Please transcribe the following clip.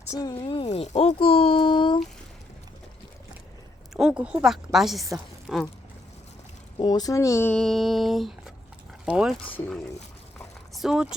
오구. 오구 호박 맛있어. 어. 오순이. 옳지. 소주.